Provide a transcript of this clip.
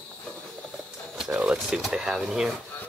So let's see what they have in here.